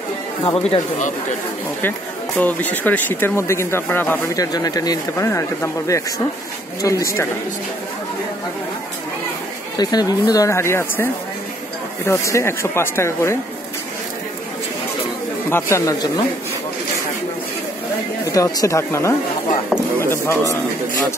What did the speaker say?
ভাপা পিঠার জন্য। ওকে, তো বিশেষ করে শীতের মধ্যে কিন্তু আপনারা ভাপা পিঠার জন্য এটা নিয়ে নিতে পারেন। আর এটার দাম পড়বে 140 টাকা। তো এখানে বিভিন্ন ধরনের হাঁড়ি আছে। এটা হচ্ছে 105 টাকা করে ভাত রান্নার জন্য। এটা হচ্ছে ঢাকনা না?